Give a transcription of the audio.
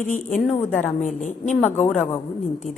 ಎನ್ನುವುದರ ಮೇಲೆ ನಿಮ್ಮ ಗೌರವವು ನಿಂತಿದೆ.